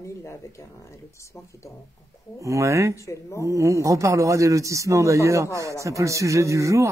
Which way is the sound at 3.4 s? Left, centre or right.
Right.